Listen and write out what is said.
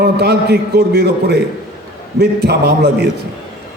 গণতান্ত্রিক কর্মীর ওপরে মিথ্যা মামলা দিয়েছে।